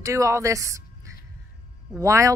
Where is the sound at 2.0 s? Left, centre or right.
Right.